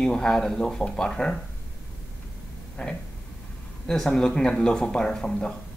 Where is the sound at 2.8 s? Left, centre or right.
Left.